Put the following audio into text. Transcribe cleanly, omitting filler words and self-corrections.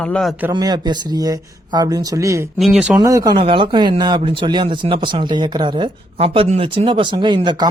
நல்லா திறமையா பேசுறியே அப்படின்னு சொல்லி, நீங்க சொன்னதுக்கான விளக்கம் என்ன அப்படின்னு சொல்லி அந்த சின்ன பசங்கள்ட்ட கேட்கிறாரு. அப்ப இந்த சின்ன பசங்க இந்த